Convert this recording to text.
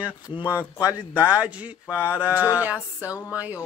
uma qualidade para... De oleação maior.